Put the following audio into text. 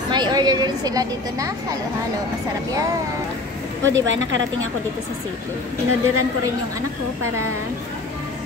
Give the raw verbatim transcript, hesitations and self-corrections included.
May order rin sila dito na halo-halo. Masarap yan. O, diba? Nakarating ako dito sa city. Inorderan ko rin yung anak ko para.